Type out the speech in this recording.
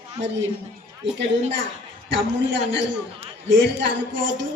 మరి ఇక్కడ ఉన్న తమ్ముళ్ళు అన్నలు వేరుగా అనుకోవద్దు.